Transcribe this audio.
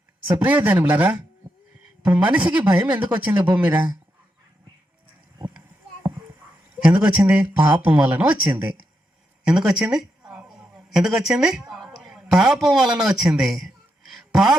So ప్రియ జనములారా, ఇప్పుడు మనిషికి భయం ఎందుకు వచ్చింది భూమి మీద? ఎందుకు వచ్చింది? పాపం వలన వచ్చింది. ఎందుకు వచ్చింది? ఎందుకు వచ్చింది? పాపం వలన వచ్చింది.